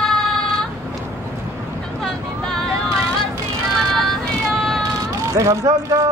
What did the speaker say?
감사합니다. 새해 복 많이 받으세요. 네, 감사합니다.